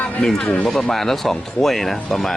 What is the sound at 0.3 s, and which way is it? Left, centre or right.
Speech, centre.